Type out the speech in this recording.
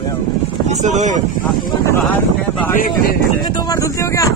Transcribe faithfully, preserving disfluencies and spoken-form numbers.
किससे धोए? बाहर बाहर। दिन में दो बार धुलते हो क्या?